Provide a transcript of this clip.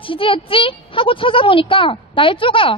지지했지? 하고 찾아보니까 날조가.